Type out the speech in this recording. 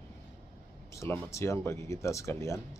Selamat siang bagi kita sekalian.